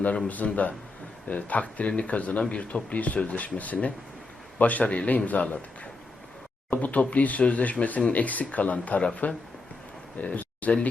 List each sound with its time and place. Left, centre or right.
0.3 s speech: left
6.7 s speech: left
10.2 s speech: left